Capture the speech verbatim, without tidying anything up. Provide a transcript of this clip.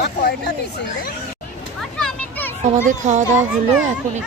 আমাদের খাওয়া দাওয়া হলো, এখন।